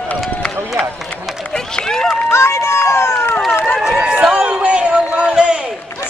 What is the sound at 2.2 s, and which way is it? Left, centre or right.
Run, left.